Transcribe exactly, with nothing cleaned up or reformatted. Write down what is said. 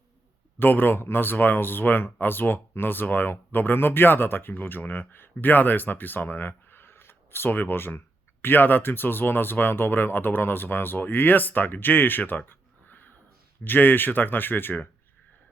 Dobro nazywają złem, a zło nazywają dobrem. No biada takim ludziom, nie? Biada jest napisane, nie? W Słowie Bożym. Biada tym, co zło nazywają dobrem, a dobro nazywają zło. I jest tak, dzieje się tak. Dzieje się tak na świecie.